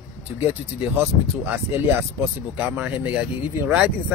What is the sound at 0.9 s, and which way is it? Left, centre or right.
Speech, right.